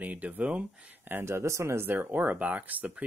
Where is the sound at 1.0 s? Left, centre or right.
Right.